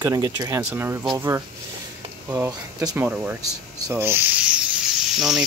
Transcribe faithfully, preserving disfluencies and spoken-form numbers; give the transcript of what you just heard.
Couldn't get your hands on a revolver. Well, this motor works, so no need.